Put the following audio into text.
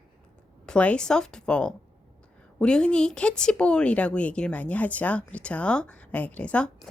Play softball. 우리 흔히 캐치볼이라고 얘기를 많이 하죠. 그렇죠? 네, 그래서.